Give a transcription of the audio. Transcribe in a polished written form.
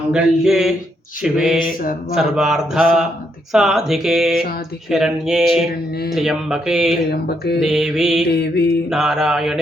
మాంగళ్యే శివే సర్వార్థ సాధికే శరణ్యే త్ర్యంబకే దేవి నారాయణే.